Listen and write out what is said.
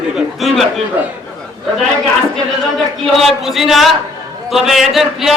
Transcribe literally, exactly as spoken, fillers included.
দুইবার দুইবার। যাই হোক, আজকের রেজাল্টটা কি হয় বুঝি না, তবে এদের প্লেয়ার।